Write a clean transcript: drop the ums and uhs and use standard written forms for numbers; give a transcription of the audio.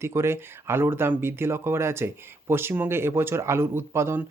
করে আলুর দাম বৃদ্ধি লক্ষ্য করা যাচ্ছে। পশ্চিমবঙ্গে এবছর আলুর উৎপাদন।